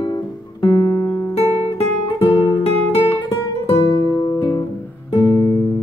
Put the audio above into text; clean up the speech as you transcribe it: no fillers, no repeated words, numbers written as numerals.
(no speech)